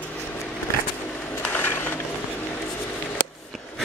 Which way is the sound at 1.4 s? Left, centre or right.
Left.